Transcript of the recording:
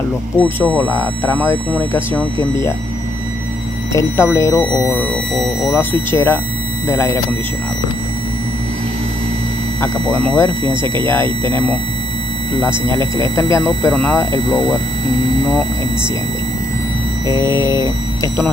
Los pulsos o la trama de comunicación que envía el tablero o la switchera del aire acondicionado. Acá podemos ver, fíjense que ya ahí tenemos las señales que le está enviando, pero nada, el blower no enciende. Esto nos